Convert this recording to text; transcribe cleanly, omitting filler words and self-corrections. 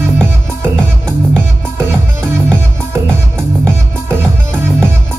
(no speech)